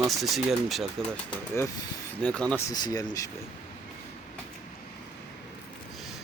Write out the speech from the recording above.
Kanat sesi gelmiş arkadaşlar. Öf, ne kanat sesi gelmiş be.